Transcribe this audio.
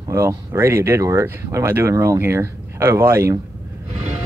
Well, the radio did work. What am I doing wrong here? Oh, volume.